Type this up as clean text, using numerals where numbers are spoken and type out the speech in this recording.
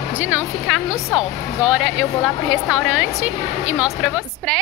De não ficar no sol. Agora eu vou lá pro restaurante e mostro pra vocês.